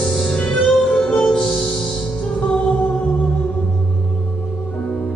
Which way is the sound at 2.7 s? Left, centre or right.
Left.